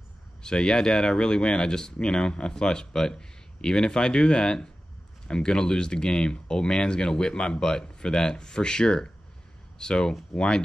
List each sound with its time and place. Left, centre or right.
0.4 s speech: left